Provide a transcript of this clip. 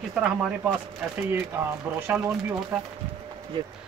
इस तरह हमारे पास ऐसे ये बरोशा लोन भी होता है ये।